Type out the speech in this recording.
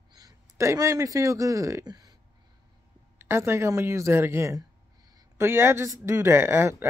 They made me feel good. I think I'm gonna use that again. But yeah, I just do that.